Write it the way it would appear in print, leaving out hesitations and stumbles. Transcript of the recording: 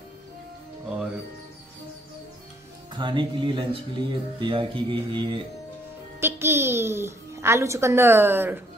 और खाने के लिए, लंच के लिए तैयार की गई है ये टिक्की आलू चुकंदर।